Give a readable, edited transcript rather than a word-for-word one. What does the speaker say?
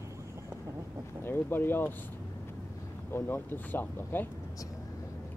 Everybody else go north and south, okay?